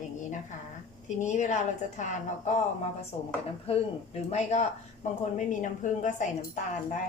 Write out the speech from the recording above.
อย่างนี้นะคะ ทีนี้เวลาเราจะทานเราก็มาผสมกับน้ำผึ้งหรือไม่ก็บางคนไม่มีน้ำผึ้งก็ใส่น้ำตาลได้。